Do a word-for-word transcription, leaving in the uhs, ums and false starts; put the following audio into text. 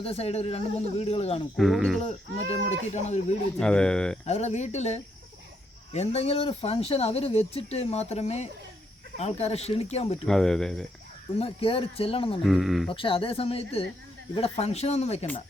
Side ഒരു രണ്ട് മൂന്ന് വീടുകൾ കാണും. കോടികൾ മറ്റേ മുടക്കിയിട്ടാണ് അവർ വീട് വെച്ചത്. അതെ അതെ അവരുടെ വീട്ടിൽ എന്തെങ്കിലും ഒരു ഫംഗ്ഷൻ അവർ വെച്ചിട്ട് മാത്രമേ ആൾക്കാരെ ക്ഷണിക്കാൻ പറ്റൂ, അതെ അതെ അതെ ഒന്ന് കയറി ചെല്ലണം എന്നുണ്ടെങ്കിൽ. പക്ഷെ അതേ സമയത്ത് ഇവിടെ ഫംഗ്ഷൻ ഒന്നും വെക്കണ്ട.